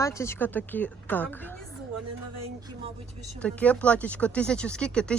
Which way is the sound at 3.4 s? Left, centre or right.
Centre.